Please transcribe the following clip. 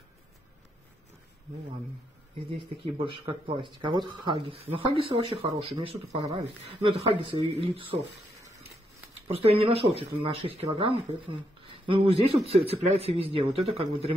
Ну ладно. И здесь такие больше как пластик. А вот хаггисы. Ну, хаггисы вообще хорошие, мне что-то понравились. Ну, это хаггисы Elite Soft. Просто я не нашел что-то на 6 килограмм, поэтому... Ну, вот здесь вот цепляется везде. Вот это как бы.